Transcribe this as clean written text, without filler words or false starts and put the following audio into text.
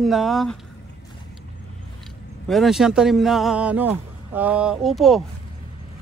Na meron siyang tanim na ano, upo.